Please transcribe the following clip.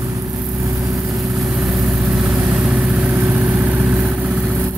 (no speech)